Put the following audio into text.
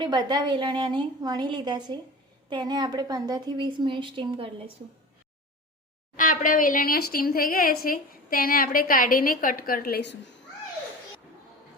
આપણે બધા વેલણિયાને વણી લીધા છે, તેને આપણે 15થી 20 મિનિટ સ્ટીમ કરી લઈશું. આ આપણા વેલણિયા સ્ટીમ થઈ ગયા છે, તેને આપણે કાઢીને કટ કરી લઈશું.